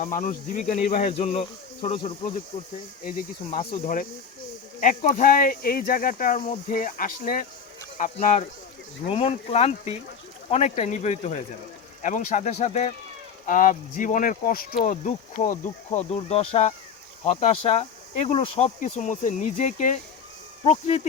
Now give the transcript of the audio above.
মানুষ জীবিকা নির্বাহের জন্য ছোট ছোট প্রজেক্ট করছে, এই যে কিছু মাছও ধরে। এক কথায় এই জায়গাটার মধ্যে আসলে আপনার ভ্রমণ ক্লান্তি অনেকটাই নিবারিত হয়ে যাবে এবং সাথে সাথে জীবনের কষ্ট, দুঃখ, দুর্দশা, হতাশা এগুলো সব কিছু মুছে নিজেকে প্রকৃতি।